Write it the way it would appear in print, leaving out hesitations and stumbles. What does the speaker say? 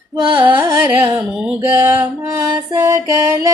వారముగా మా సకల.